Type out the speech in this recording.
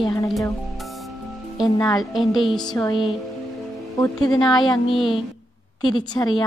ആണല്ലോ. എന്നാൽ എന്റെ ഈശോയെ, ഉത്ഥിതനായ അങ്ങയെ തിരിച്ചറിയാ.